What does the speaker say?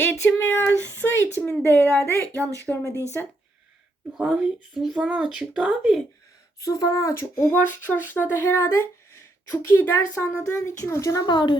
Eğitim veya su eğitiminde herhalde yanlış görmediysen. Yok abi su falan açıktı abi. Su falan açık. O baş çarşıda herhalde çok iyi ders anladığın için hocana bağırıyor.